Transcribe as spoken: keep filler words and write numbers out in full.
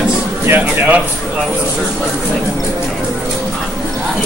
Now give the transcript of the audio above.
Yeah, okay. I, was, I wasn't sure.